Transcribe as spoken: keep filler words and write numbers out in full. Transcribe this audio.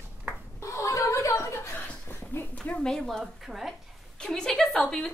Oh my god, oh my god, oh my god. You, you're Maylove, correct? Can we take a selfie with